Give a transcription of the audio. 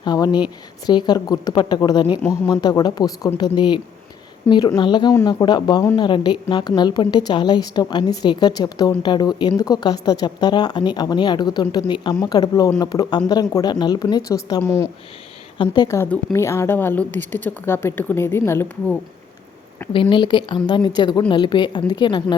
అవని శ్రీకర్ గుర్తుపట్టకూడదని మొహమంతా కూడా పూసుకుంటుంది. మీరు నల్లగా ఉన్నా కూడా బాగున్నారండి, నాకు నలుపు అంటే చాలా ఇష్టం అని శ్రీకర్ చెప్తూ ఉంటాడు. ఎందుకో కాస్త చెప్తారా అని అవని అడుగుతుంటుంది. అమ్మ కడుపులో ఉన్నప్పుడు అందరం కూడా నలుపునే చూస్తాము. అంతేకాదు మీ ఆడవాళ్ళు దిష్టి చుక్కగా పెట్టుకునేది నలుపు, వెన్నెలకి అందాన్ని ఇచ్చేది కూడా నలుపే, అందుకే నాకు.